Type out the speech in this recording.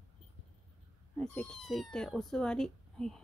はい、席ついてお座り。はい。